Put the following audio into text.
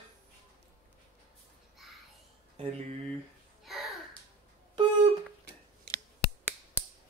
Hello. Boop.